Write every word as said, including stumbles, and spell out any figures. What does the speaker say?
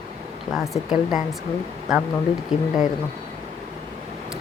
Classical ഡാൻസുകൾ നടന്നുകൊണ്ടിരിക്കുന്നുണ്ടായിരുന്നു.